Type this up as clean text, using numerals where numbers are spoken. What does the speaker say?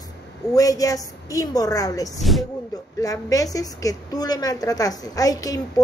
Huellas imborrables. Segundo, las veces que tú le maltrataste. Hay que